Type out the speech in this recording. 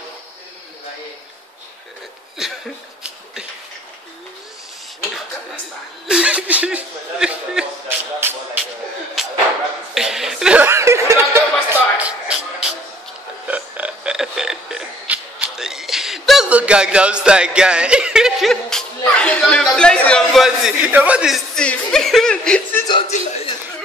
That's the Gangnam Style guy. You flex your body. Your body is stiff. See something like this.